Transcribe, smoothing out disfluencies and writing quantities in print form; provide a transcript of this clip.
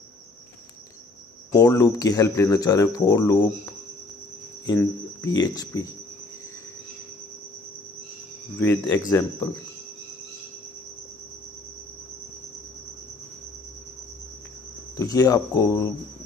For loop की help लेना चाह रहे हैं, for loop in PHP with example, तो ये आपको।